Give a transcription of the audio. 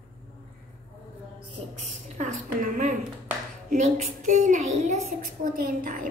6 రాసుకున్నామా? Next 9లో 6 పోతే ఎంత?